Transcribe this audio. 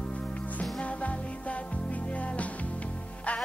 Sinä välität vielä.